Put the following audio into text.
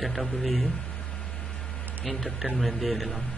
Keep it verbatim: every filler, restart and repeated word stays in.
Category entertainment দিয়ে দিলাম।